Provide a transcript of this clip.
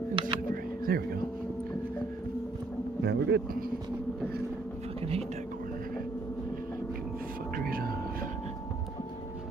And slippery. There we go. Now we're good. Fucking hate that corner. Can fuck right off.